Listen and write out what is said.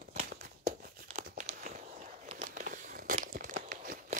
(no speech)